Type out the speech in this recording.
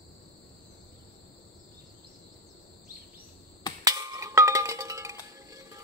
(no speech)